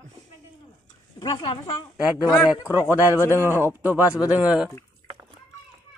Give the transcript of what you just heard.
एकदमबारे क्रक'डाइलबो दोङो, अक्ट'पासबो दोङो।